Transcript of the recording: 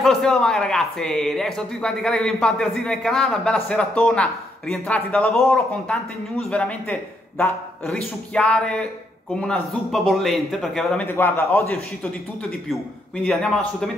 Stiamo domani ragazzi, rieccoci a tutti quanti cari in Panterzino nel canale, una bella seratona, rientrati dal lavoro con tante news veramente da risucchiare come una zuppa bollente, perché veramente guarda, oggi è uscito di tutto e di più, quindi andiamo assolutamente.